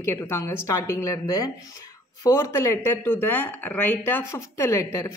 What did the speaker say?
கேட்டிருக்காங்க ஸ்டார்டிங்லேருந்து. Fourth letter to the right of fifth letter.